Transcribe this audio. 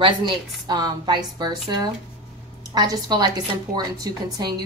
Resonates vice versa. I just feel like it's important to continue.